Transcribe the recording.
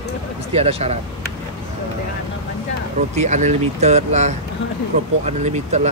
Mesti ada syarat. Roti unlimited lah, keropok unlimited lah.